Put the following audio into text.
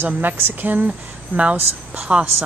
A Mexican mouse possum.